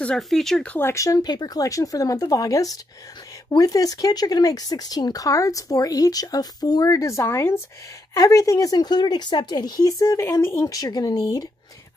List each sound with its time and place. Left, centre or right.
0.3 s speech: centre
0.7 s speech: left
1.0 s speech: left
8.1 s speech: left
10.3 s speech: left
10.7 s speech: left